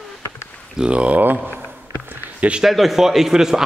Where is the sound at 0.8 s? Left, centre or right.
Right.